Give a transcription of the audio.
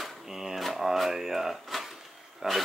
And I found a